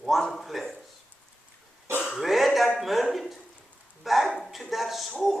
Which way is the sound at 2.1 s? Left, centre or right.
Centre.